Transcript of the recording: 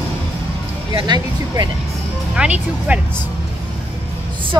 You got 92 credits. 92 credits. So.